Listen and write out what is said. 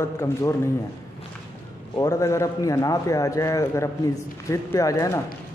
औरत कमज़ोर नहीं है। औरत अगर अपनी अना पे आ जाए, अगर अपनी ज़िद पे आ जाए ना।